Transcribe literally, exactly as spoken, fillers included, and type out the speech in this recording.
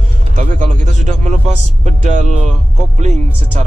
Tapi kalau kita sudah melepas pedal kopling secara